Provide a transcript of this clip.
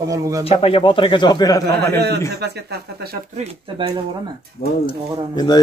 Qamal bo'lganda. Chapaga Botir aka javob beradi. Yo'q, tepasiga taxta tashlab turib, bitta baylab yuboraman. Bo'ldi. Og'ir. Endi.